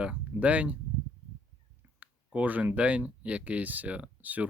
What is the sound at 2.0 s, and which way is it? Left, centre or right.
Speech, right.